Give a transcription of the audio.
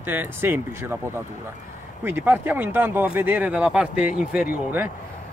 Semplice la potatura. Quindi partiamo intanto a vedere dalla parte inferiore.